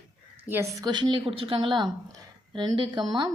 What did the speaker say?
S, கொஷின்லேயே கொடுத்துருக்காங்களா? 2 கம்மா.